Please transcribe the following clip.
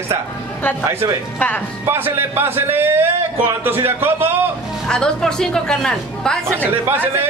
Está. Ahí se ve. Pásele, pásele. ¿Cuánto si de cómo? A 2 por 5, carnal. Pásele, pásele, pásele.